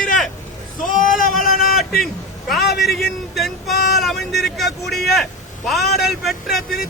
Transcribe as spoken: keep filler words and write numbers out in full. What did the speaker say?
சோழ வளநாட்டின் காவிரியின் தென்பால் அமைந்திருக்கக்கூடிய பாடல் பெற்ற திரு.